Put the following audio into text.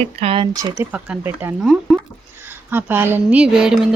కాంచి అయితే పక్కన పెట్టాను. ఆ పాలన్నీ వేడి మీద.